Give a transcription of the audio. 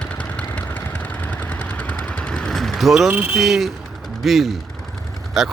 Dharanti বিল।